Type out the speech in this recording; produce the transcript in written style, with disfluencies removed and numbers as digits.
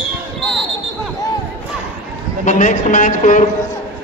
The next match for